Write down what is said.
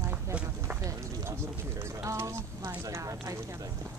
I have a fit. Oh my God, I have.